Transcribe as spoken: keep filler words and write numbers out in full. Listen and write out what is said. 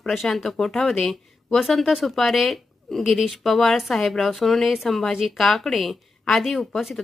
प्रशांत कोठावदे, वसंत सुपारे, गिरीश पवार, साहेबराव सोनवणे, संभाजी काकडे आदी उपस्थित.